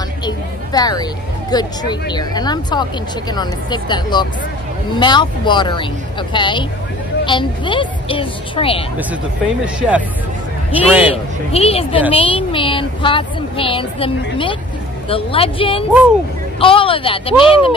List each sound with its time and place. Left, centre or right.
0.7 s speech: centre
9.8 s a man's voice: centre
11.5 s speech: centre